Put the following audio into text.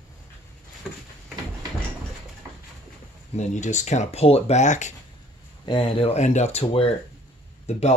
And then you just kind of pull it back and it'll end up to where the belt